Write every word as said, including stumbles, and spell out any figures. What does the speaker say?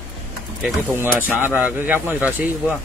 Cái cái thùng xả ra cái góc nó ra xí vừa.